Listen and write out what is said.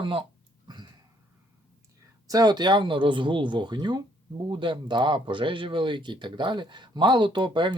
Це от явно розгул вогню буде, да, пожежі великі і так далі. Мало того, певні.